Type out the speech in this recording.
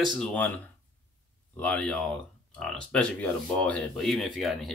This is one a lot of y'all, I don't know, especially if you got a bald head, but even if you got any hair.